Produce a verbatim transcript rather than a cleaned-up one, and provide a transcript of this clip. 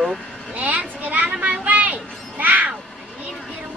Lance, get out of my way! Now! I need to get away.